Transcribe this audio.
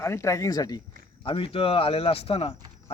आणि ट्रॅकिंगसाठी आम्ही इथं आलेलं असताना.